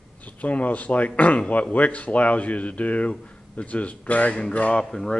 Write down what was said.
So it's almost like what Wix allows you to do is just drag and drop and